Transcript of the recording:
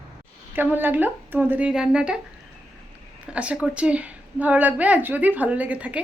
কেমন লাগলো তোমাদের এই রান্নাটা? আশা করছি ভালো লাগবে। আর যদি ভালো লেগে থাকে।